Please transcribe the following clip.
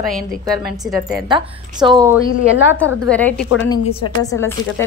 ಏನು ರಿಕ್ವೈರ್ಮೆಂಟ್ಸ್ ಇರುತ್ತೆ ಅಂತ. ಸೊ ಇಲ್ಲಿ ಎಲ್ಲ ಥರದ ವೆರೈಟಿ ಕೂಡ ನಿಮಗೆ ಸ್ವೆಟರ್ಸ್ ಎಲ್ಲ ಸಿಗುತ್ತೆ.